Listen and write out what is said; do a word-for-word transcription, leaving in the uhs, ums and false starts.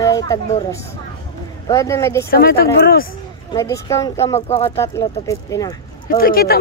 May tagburos. Pwede may discount Sa may ka rin. Tagburos. May discount ka, magkuha ka tatlo to fifty na. Ito kita.